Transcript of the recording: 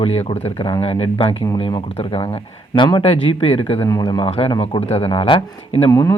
வழியாக கொடுத்துருக்குறாங்க, net banking மூலியமாக கொடுத்துருக்குறாங்க. நம்மகிட்ட ஜிபே இருக்கிறதன் மூலமாக நம்ம கொடுத்ததுனால இந்த